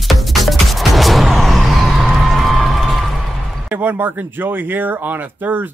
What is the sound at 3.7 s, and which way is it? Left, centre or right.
Speech, right.